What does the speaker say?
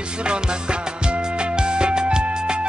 Rona kha.